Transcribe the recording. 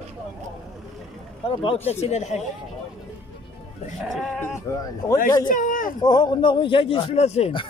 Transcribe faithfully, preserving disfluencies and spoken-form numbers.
أربعة وثلاثين الحاج. وهو قلنا غير كاكي ثلاثين.